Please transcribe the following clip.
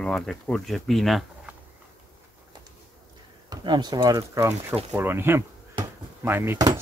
Decurge bine. Am să vă arăt că am și o colonie mai micuță.